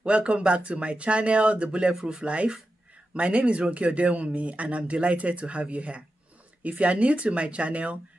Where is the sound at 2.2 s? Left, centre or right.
Right.